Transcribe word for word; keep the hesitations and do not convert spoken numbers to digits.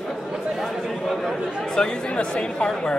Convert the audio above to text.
So using the same hardware,